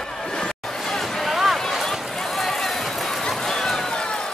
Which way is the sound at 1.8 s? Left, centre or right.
Centre.